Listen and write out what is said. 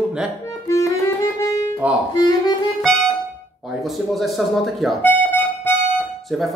Né? Ó. Ó, aí você vai usar essas notas aqui, ó. Você vai